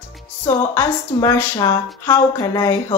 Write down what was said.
So asked Marsha, how can I help?